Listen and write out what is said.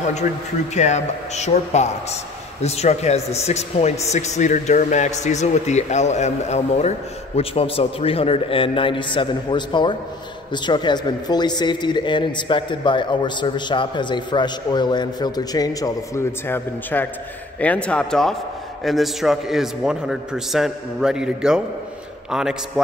100 Crew Cab Short Box. This truck has the 6.6 liter Duramax diesel with the LML motor, which pumps out 397 horsepower. This truck has been fully safetied and inspected by our service shop, has a fresh oil and filter change. All the fluids have been checked and topped off, and this truck is 100% ready to go. Onyx black.